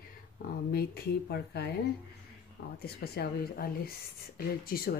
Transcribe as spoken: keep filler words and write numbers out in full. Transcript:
मेथी पड्काएँ। त्यसपछि अब अलि अलि चिसो।